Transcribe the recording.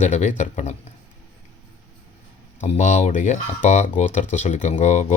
தடவை தர்ப்பணம். அம்மாவுடைய அப்பா கோத்திரத்தை சொல்லிக்கோங்க.